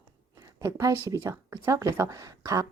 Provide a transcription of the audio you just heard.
180이죠. 그쵸? 그래서 각